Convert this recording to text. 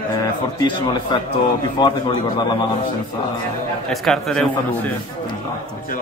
Fortissimo, l'effetto più forte è quello di guardare la mano senza E scartare uno, senza dubbio. Sì. Esatto.